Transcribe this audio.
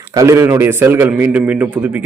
கல்லீரலினுடைய செல்கள் மீண்டும் மீண்டும் புதுப்பிக்க.